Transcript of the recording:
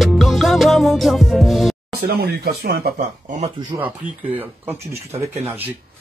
Quand je la vois, mon cœur fond. C'est là mon éducation, hein, papa. On m'a toujours appris que quand tu discutes avec un âgé,